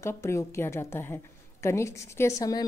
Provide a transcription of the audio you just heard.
का प्रयोग किया जाता है। कनिष्क के समय।